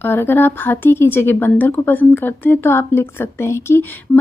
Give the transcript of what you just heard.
और अगर आप हाथी की जगह बंदर को पसंद करते हैं तो आप लिख सकते हैं कि।